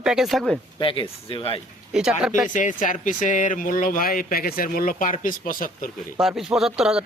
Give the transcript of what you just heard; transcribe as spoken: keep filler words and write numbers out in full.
Package থাকবে? Package যে ভাই। এই চারটার পিস, এই চার পিসের মূল্য ভাই, প্যাকেজের মূল্য পার পিস পঁচাত্তর করে। পার পিস পঁচাত্তর হাজার।